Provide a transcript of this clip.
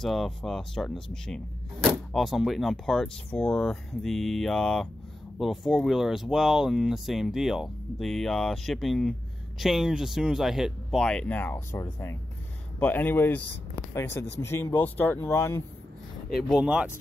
Of starting this machine. Also, I'm waiting on parts for the little four-wheeler as well, and the same deal. The shipping changed as soon as I hit buy it now, sort of thing. But anyways, like I said, this machine will start and run. It will not